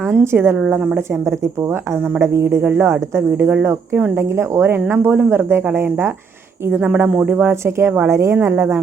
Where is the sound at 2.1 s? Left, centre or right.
Right.